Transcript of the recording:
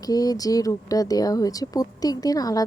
যে রূপটা দেওয়া হয়েছে প্রত্যেক দিন আলাদা।